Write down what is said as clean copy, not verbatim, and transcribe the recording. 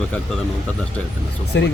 ಬೇಕಾಗ್ತದೆ ಅನ್ನುವಂಥದ್ದು ಅಷ್ಟೇ ಹೇಳ್ತೇನೆ. ಸರಿ.